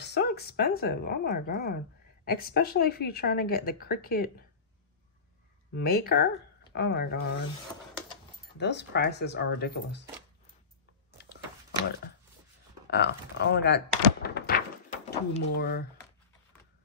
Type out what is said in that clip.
So expensive. Oh my God. Especially if you're trying to get the Cricut Maker. Oh my God. Those prices are ridiculous. What? Oh, I only got two more.